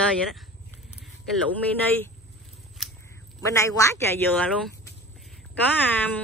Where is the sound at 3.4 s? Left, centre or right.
Centre.